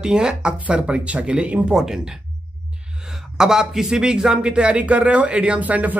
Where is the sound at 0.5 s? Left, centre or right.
Right.